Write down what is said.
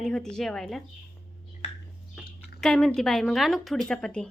आली होती जेवायला. काय म्हणते बाई, मग आणू का थोडी चपाती?